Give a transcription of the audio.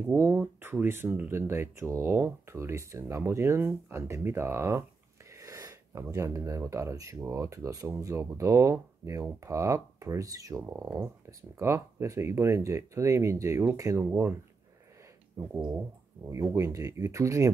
그리고 to listen도 된다 했죠. To listen. 나머지는 안 됩니다. 나머지 안 된다는 것도 알아주시고 to the songs of the Neon Park birds죠 뭐. 됐습니까? 그래서 이번에 이제 선생님이 이제 요렇게 해놓은 건 요거 이제 이게 둘 중에.